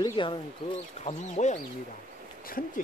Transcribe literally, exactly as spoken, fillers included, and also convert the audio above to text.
달리기 하는 그 감 모양입니다. 천지.